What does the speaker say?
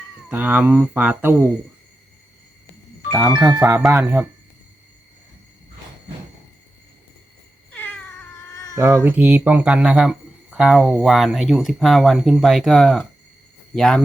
ตามฝาตู้ ตามข้างฝาบ้านครับ ก็วิธีป้องกันนะครับ ข้าวหวานอายุ 15 วันขึ้นไปก็ ยา